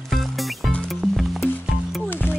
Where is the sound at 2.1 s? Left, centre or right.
Left.